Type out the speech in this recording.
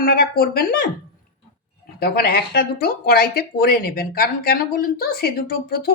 আপনারা করবেন না, তখন একটা দুটো কড়াইতে করে নেবেন। কারণ কেন বলুন তো, সে দুটো প্রথম।